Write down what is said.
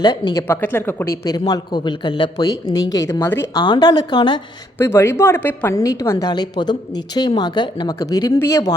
நீங்கள் பக்கத்தில் இருக்கக்கூடிய பெருமாள் கோவில்களில் போய் நீங்கள் இது மாதிரி ஆண்டாளுக்கான போய் வழிபாடு போய் பண்ணிட்டு வந்தாலே போதும், நிச்சயமாக நமக்கு விரும்பிய.